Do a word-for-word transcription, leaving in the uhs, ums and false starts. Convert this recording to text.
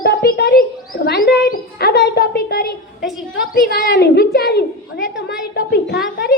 ટોપી કરી તો વાંદરાએ આગળ ટોપી કરી. પછી ટોપી વાળાને વિચાર્યું, હવે તો મારી ટોપી ઘા કરી.